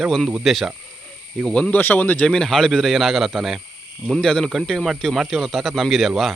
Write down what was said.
ಒಂದು ಉದ್ದೇಶ. ಈಗ ಒಂದು ವರ್ಷ ಒಂದು ಜಮೀನು ಹಾಳು ಬಿದ್ದರೆ ಏನಾಗಲ್ಲ ತಾನೇ, ಮುಂದೆ ಅದನ್ನು ಕಂಟಿನ್ಯೂ ಮಾಡ್ತೀವಿ ಅನ್ನೋ ತಾಕತ್ತು ನಮಗಿದೆ ಅಲ್ವಾ.